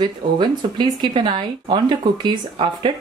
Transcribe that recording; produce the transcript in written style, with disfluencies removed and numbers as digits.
With oven, so please keep an eye on the cookies after